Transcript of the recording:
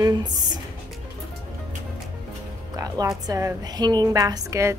Got lots of hanging baskets.